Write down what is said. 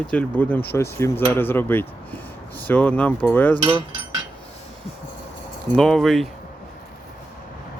Будемо щось їм зараз робити. Все, нам повезло. Новий.